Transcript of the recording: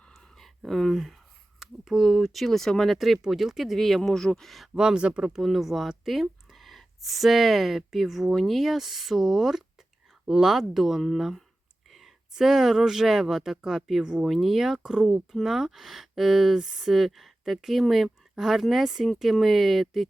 Получилося у мене три поділки, дві я можу вам запропонувати. Це півонія сорт Ладонна. Це рожева така півонія, крупна, з такими гарнесенькими.